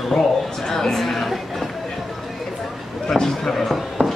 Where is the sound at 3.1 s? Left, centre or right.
Centre.